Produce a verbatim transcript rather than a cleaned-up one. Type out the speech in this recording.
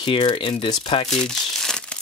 Here in this package.